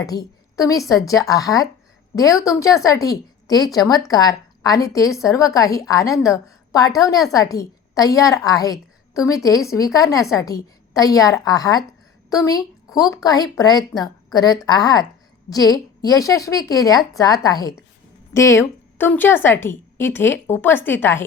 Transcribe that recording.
तुम्ही सज्ज आहात? देव तुमच्यासाठी ते चमत्कार आणि ते सर्व काही आनंद पाठवण्यासाठी तयार आहेत. तुम्ही ते स्वीकारण्यासाठी तयार आहात? तुम्ही खूप काही प्रयत्न करत आहात जे यशस्वी केल्या जात आहेत. देव तुमच्यासाठी इथे उपस्थित आहे.